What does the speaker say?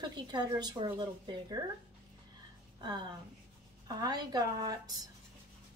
Cookie cutters were a little bigger. I got